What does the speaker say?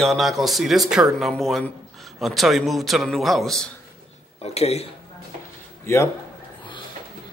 Y'all not gonna see this curtain no more until you move to the new house. Okay. Yep.